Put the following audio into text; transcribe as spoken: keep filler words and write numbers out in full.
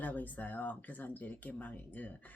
있어요. 그래서 이제 이렇게 막 그.